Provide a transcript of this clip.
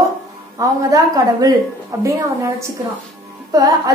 அவங்க தான் கடவுள் அப்படின்னு அவன் நினைச்சுக்கிறான். இப்ப.